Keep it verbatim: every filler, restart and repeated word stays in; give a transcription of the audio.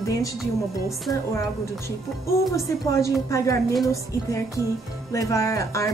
Dentro de uma bolsa ou algo do tipo, ou você pode pagar menos e ter que levar.